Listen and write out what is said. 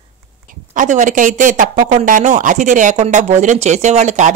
అది వరకైతే తప్పకుండాను అతిథి లేకుండా భోజనం చేసేవాళ్ళు కాదు.